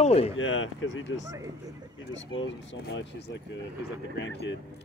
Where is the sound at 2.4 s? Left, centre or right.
Left.